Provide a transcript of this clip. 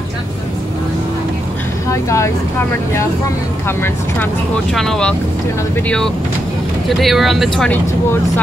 Hi guys, Cameron here from Cameron's Transport Channel. Welcome to another video. Today we're on the 20 towards